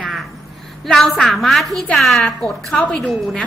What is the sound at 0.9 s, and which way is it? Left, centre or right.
A woman's voice, centre.